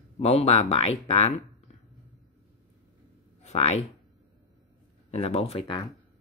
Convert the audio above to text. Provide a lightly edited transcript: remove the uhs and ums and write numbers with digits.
4378 phải, nên là 4,8.